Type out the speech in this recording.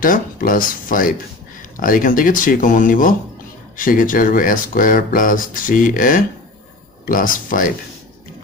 Plus 5, আর এখান থেকে 3 common নিব, সেক্ষেত্রে আসবে a square plus 3a plus 5।